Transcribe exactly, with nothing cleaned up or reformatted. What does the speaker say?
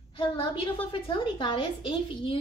Hello, beautiful fertility goddess. If you